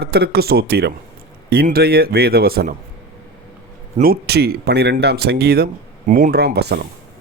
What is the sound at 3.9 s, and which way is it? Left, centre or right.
Speech, right.